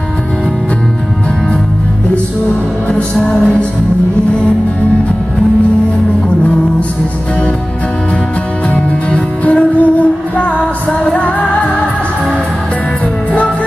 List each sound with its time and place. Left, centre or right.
2.9 s music: left
8.6 s music: left